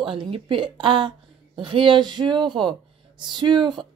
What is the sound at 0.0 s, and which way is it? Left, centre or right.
A woman's voice, right.